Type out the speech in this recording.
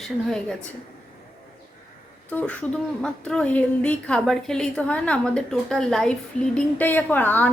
হয়ে গেছে। তো শুধুমাত্র হেলদি খাবার খেলেই তো হয় না, আমাদের টোটাল লাইফ লিডিংটাই এখন।